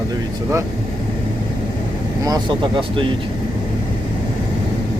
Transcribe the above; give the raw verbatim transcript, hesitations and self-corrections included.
Дивіться, да? Маса така стоїть.